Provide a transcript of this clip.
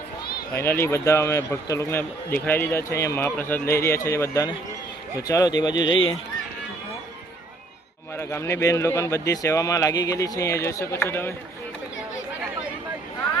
Finally બધા અમે ભક્ત લોકોને દેખાડી દીધા છે. અહીંયા મહાપ્રસાદ લઈ રહ્યા છે બધાને. તો ચાલો, તે બાજુ જઈએ. અમારા ગામની બેન લોકોને બધી સેવામાં લાગી ગયેલી છે. અહીંયા જોઈ શકો છો તમે.